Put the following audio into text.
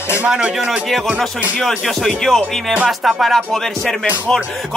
Hermano, yo no llego, no soy Dios, yo soy yo y me basta para poder ser mejor.